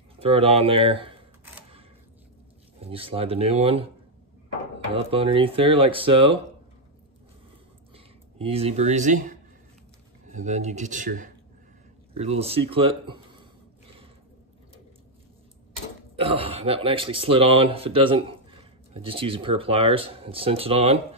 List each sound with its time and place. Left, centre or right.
0.2 s speech: centre
2.8 s speech: centre
4.9 s speech: centre
7.9 s speech: centre
12.1 s a sound: centre
16.2 s speech: centre